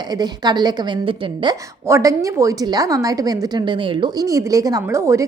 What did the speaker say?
ഇത് കടലയൊക്കെ വെന്തിട്ടുണ്ട്, ഉടഞ്ഞു പോയിട്ടില്ല, നന്നായിട്ട് വെന്തിട്ടുണ്ടെന്നേ ഉള്ളൂ. ഇനി ഇതിലേക്ക് നമ്മൾ ഒരു